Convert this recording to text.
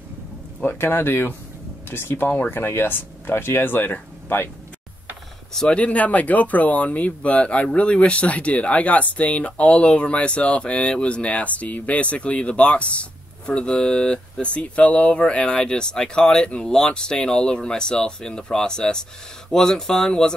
What can I do? Just keep on working, I guess. Talk to you guys later. Bye. So I didn't have my GoPro on me, but I really wish that I did. I got stain all over myself, and it was nasty. Basically, the box for the seat fell over, and I caught it and launched stain all over myself in the process. Wasn't fun, wasn't